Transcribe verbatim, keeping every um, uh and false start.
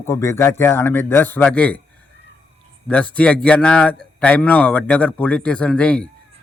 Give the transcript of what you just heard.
લોકો ભેગા થયા અને મેં દસ વાગે, દસથી અગિયારના ટાઈમનો વડનગર પોલીસ સ્ટેશન જઈ.